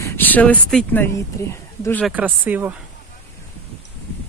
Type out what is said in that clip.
Шелестить на вітрі. Дуже красиво.